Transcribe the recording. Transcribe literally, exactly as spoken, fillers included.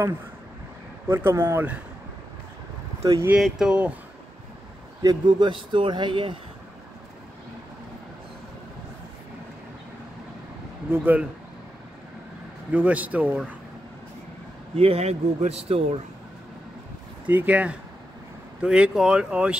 Welcome all. तो ये तो ये गूगल स्टोर है, ये Google Google store, ये है गूगल स्टोर, ठीक है। तो एक और और।